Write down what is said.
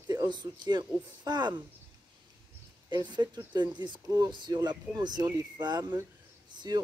Un soutien aux femmes. Elle fait tout un discours sur la promotion des femmes, sur